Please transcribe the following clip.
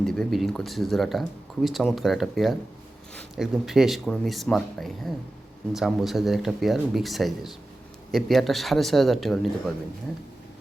দিবে, ব্রিডিং করতেছে জোড়াটা। খুবই চমৎকার একটা পেয়ার, একদম ফ্রেশ, কোনো মিসমার্ক নাই। হ্যাঁ, জাম্বো সাইজের একটা পেয়ার, বিগ সাইজের। এই পেয়ারটা 6,500 টাকা নিতে পারবেন। হ্যাঁ।